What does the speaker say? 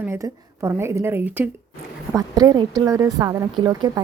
സമയത്ത് പുറമേ ഇതിന്റെ റേറ്റ്, അപ്പോൾ അത്രയും റേറ്റുള്ള ഒരു സാധനം കിലോയ്ക്ക്.